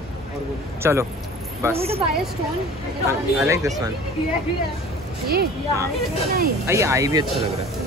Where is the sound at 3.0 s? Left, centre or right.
Centre.